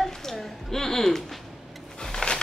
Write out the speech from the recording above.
Mm-mm.